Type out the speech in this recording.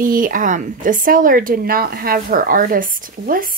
The seller did not have her artist listed.